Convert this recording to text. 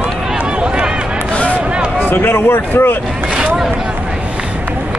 Still got to work through it.